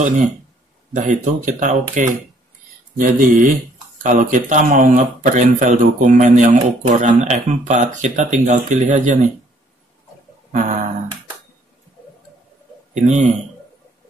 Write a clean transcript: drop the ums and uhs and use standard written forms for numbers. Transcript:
Nih. Udah itu kita oke. Jadi kalau kita mau ngeprint file dokumen yang ukuran F4, kita tinggal pilih aja nih. Nah, ini.